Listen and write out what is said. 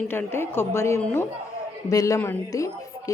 ఏంటంటే కొబ్బరి బెల్లం అండి.